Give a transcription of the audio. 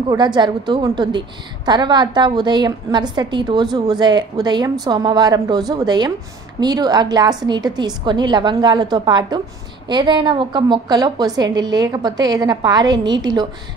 కూడా జరుగుతూ ఉంటుంది. తర్వాత ఉదయం మరుసటి రోజు ఉదయం సోమవారం రోజు ఉదయం మీరు ఆ గ్లాసు నీటి తీసుకొని లవంగాలతో పాటు ఏదైనా ఒక మొక్కలో పోసేయండి, లేకపోతే ఏదైనా పారే నీటిలో.